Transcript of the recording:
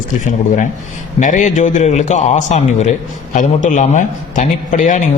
டிஸ்கிரிப்ஷனில் கொடுக்குறேன். நிறைய ஜோதிடர்களுக்கு ஆசான் இவர். அது மட்டும் இல்லாமல் தனிப்படையாக நீங்கள்.